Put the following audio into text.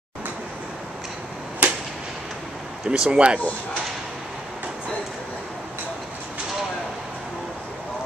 Give me some waggle.